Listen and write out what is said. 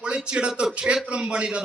പൊളിച്ചെടുത്ത് ക്ഷേത്രം പണിതത്.